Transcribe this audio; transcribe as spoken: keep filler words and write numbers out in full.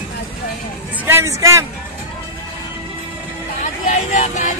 Scam scam.